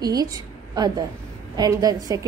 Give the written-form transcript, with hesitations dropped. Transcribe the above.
each other. And the second